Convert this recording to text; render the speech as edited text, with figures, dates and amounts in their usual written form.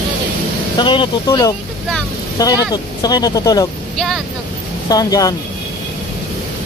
Saan kayo natutulog? Ikot lang. Saan kayo natutulog? Diyan. Saan dyan?